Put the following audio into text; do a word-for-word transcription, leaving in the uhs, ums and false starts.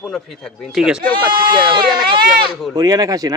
সম্পূর্ণ ফ্রি থাকবে। ঠিক আছে। হরিয়ানা খাসি, আমারই ভুল। হরিয়ানা খাসি না?